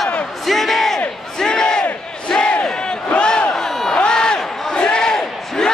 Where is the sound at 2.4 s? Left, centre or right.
Left.